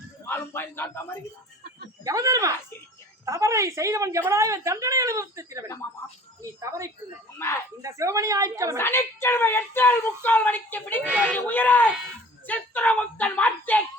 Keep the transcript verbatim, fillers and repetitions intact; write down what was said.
வாழும் பயிர் காட்டா மாதிரி. யமதர்மா, தவறை செய்தவன் எவனாய தண்டனை அனுபவித்து தீர வேண்டும். மாமா. நீ தவறை புரிந்தாய். உண்மை. இந்த சிவமணி ஆய்க்கிழமை சனிக்கிழமை எட்டே முக்கால் மணிக்கு பிடிக்க வேண்டிய உயிரை சித்திரகுப்தன் மாட்டே.